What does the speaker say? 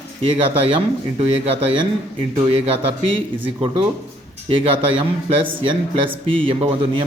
A ಘಾತ M into A ಘಾತ N into A ಘಾತ P is equal to A ಘಾತ M plus N plus P ಎಂಬ ಒಂದು ನಿಯಮ.